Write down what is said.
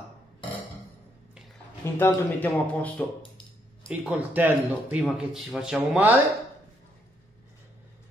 Intanto mettiamo a posto il coltello prima che ci facciamo male.